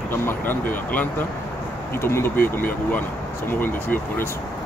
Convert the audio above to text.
Más grande de Atlanta y todo el mundo pide comida cubana. Somos bendecidos por eso.